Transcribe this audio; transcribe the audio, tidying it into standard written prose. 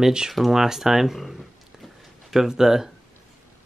Image from last time of the.